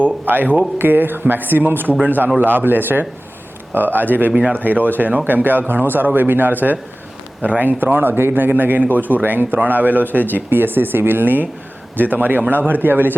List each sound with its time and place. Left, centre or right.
0.0 s speech: right
4.3 s speech: right
4.5 s speech: right